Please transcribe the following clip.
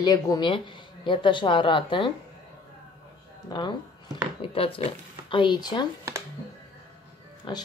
Legume. Iată așa arată. Da? Uitați-vă aici. Așa.